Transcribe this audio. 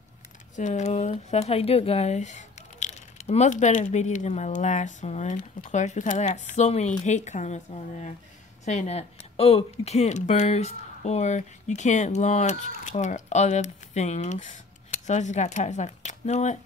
So that's how you do it, guys. A much better video than my last one, of course, because I got so many hate comments on there saying that, oh, you can't burst, or you can't launch, or other things. So I just got tired. It's like, you know what?